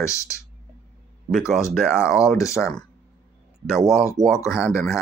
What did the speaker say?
Because they are all the same. They work hand in hand.